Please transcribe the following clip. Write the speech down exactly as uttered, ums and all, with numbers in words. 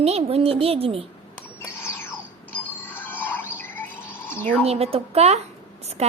Ni bunyi dia gini. Bunyi bertukar.